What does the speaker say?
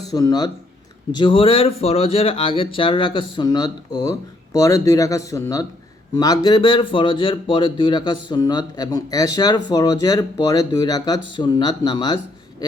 সুন্নত, জোহরের ফরজের আগে 4 রাকাত সুন্নত ও পরে 2 রাকাত সুন্নত, মাগরিবের ফরজের পরে 2 রাকাত সুন্নত এবং এশার ফরজের পরে 2 রাকাত সুন্নাত নামাজ।